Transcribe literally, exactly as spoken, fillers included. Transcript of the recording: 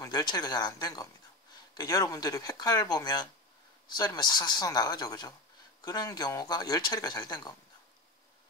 열 처리가 잘 안 된 겁니다. 그러니까 여러분들이 회칼 보면 썰이면 싹싹싹 나가죠, 그죠? 그런 경우가 열 처리가 잘 된 겁니다.